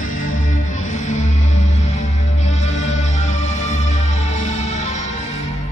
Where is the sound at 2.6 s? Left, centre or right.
Centre.